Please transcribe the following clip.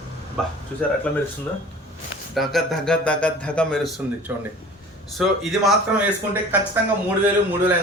బా చూసారు ఎట్లా మెరుస్తుందో, దగ దగ దగ దగ మెరుస్తుంది చూడండి. సో ఇది మాత్రం వేసుకుంటే ఖచ్చితంగా 3000, 3500.